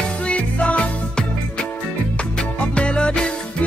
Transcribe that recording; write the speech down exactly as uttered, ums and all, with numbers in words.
Sweet song of melodies.